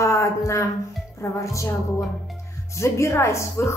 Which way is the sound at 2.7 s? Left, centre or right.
Left.